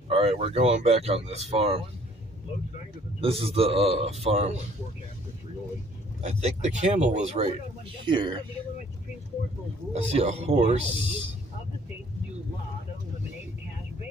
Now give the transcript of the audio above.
All right, we're going back on this farm. This is the farm. I think the camel was right here. I see a horse.